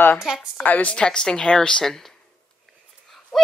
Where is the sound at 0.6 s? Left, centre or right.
Left.